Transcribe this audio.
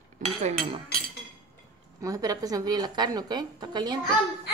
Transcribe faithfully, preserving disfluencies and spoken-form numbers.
Ok, mi amor. Vamos a esperar que se enfríe la carne, ¿ok? Está caliente.